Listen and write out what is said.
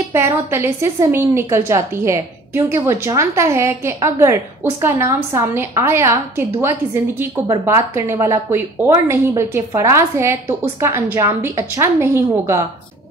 पैरों तले से ज़मीन निकल जाती है, क्योंकि वो जानता है कि अगर उसका नाम सामने आया कि दुआ की ज़िंदगी को बर्बाद करने वाला कोई और नहीं बल्कि फराज है, तो उसका अंजाम भी अच्छा नहीं होगा।